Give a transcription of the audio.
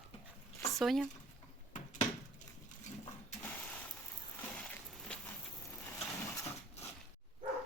Соня.